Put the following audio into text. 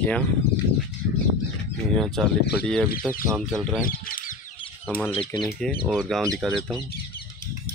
यहाँ चाली पड़ी है, अभी तक काम चल रहा है, सामान लेके नहीं के। और गांव दिखा देता हूँ।